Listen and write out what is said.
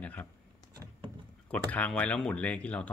นะครับ กดค้างไว้แล้วหมุนเลขที่เราต้อง